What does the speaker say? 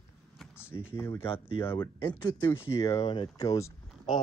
See here, we got the, I would enter through here and it goes all